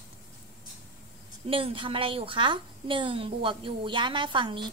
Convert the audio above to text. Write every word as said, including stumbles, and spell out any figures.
หนึ่งทำอะไรอยู่คะหนึ่งบวกอยู่ย้ายมาฝั่งนี้